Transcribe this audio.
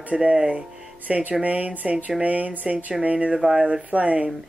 Today. Saint Germain, Saint Germain, Saint Germain of the Violet Flame.